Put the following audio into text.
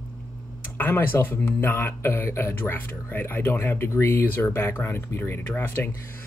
I myself am not a drafter, right? I don't have degrees or a background in computer-aided drafting.